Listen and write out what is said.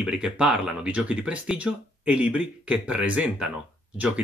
Libri che parlano di giochi di prestigio e libri che presentano giochi.